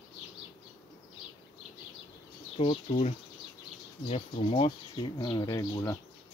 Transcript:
Totul e frumos și în regulă.